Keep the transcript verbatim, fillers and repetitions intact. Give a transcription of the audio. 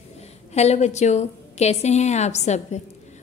Hello बच्चों, कैसे हैं आप सब?